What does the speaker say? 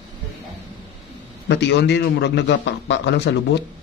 Bation din, murag nagapakpa ka lang sa lubot.